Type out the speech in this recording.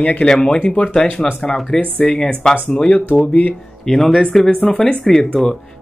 Que ele é muito importante para o nosso canal crescer e ganhar espaço no YouTube. E não deixe de inscrever se não for inscrito.